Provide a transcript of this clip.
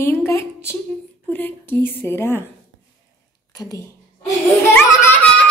Tem um gatinho por aqui, será? Cadê?